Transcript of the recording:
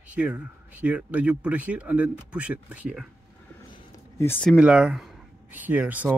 Here, that you put it here and then push it here. It's similar here. So.